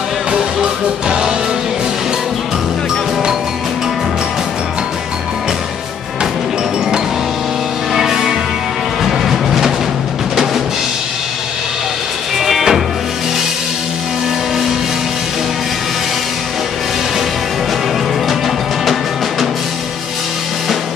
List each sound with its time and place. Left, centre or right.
0.3 s music: centre
7.9 s music: centre
10.3 s drum: centre
12.4 s music: centre